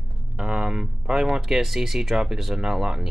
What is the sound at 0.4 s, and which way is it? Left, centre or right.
Speech, centre.